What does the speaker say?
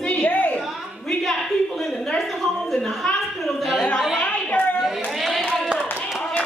Yeah. We got people in the nursing homes and the hospitals that are not able.